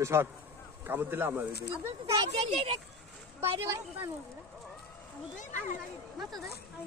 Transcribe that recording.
সর, কামড় দিলে আমার। দেখ দেখ দেখ, বাইরে বাইরে।